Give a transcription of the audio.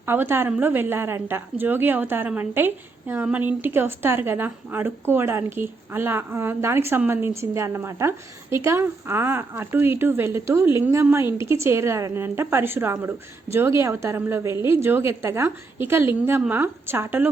అవతారంలో వెళ్ళారంట. జోగి అవతారం అంటే మన ఇంటికి వస్తారు కదా అడుక్కోవడానికి, అలా దానికి సంబంధించింది అన్నమాట. ఇక అటు ఇటు వెళుతూ లింగమ్మ ఇంటికి చేరారంట పరశురాముడు. జోగి అవతారంలో వెళ్ళి జోగెత్తగా ఇక లింగమ్మ చాటలో